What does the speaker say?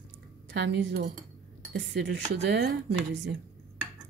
تمیز و استریل شده می‌ریزیم.